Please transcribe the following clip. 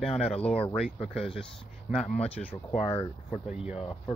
Down at a lower rate because it's not much is required for the